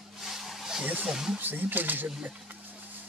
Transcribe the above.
ये सब सही पोजीशन में।